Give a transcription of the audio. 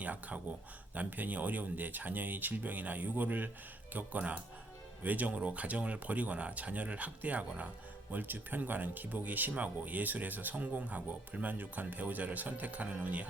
약하고 남편이 어려운데 자녀의 질병이나 유고를 겪거나 외정으로 가정을 버리거나 자녀를 학대하거나 월주 편관은 기복이 심하고 예술에서 성공하고 불만족한 배우자를 선택하는 운이.